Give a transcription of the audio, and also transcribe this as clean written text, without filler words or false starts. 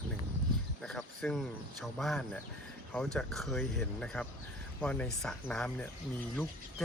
หนึ่งนะครับ ซึ่งชาวบ้านเนี่ยเขาจะเคยเห็นนะครับ ว่าในสระน้ำเนี่ยมีลูกแก้